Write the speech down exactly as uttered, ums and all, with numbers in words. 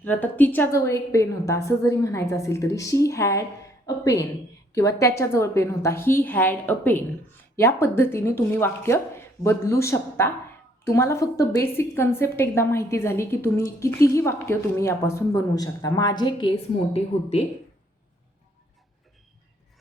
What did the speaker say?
तर आता तिच्याजवळ एक पेन होता असं जरी म्हणायचं असेल तरी "She had a pen" किंवा त्याच्याजवळ पेन होता, "He had a pen." या पद्धतीने तुम्ही वाक्य बदलू शकता. तुम्हाला फक्त बेसिक कन्सेप्ट एकदा माहिती झाली की तुम्ही कितीही वाक्य तुम्ही यापासून बनवू शकता. माझे केस मोठे होते.